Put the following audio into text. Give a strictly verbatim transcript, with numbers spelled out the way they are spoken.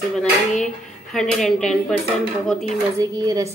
बनाएंगे। Hundred and ten percent बहुत ही मज़े की ये रेसिपी।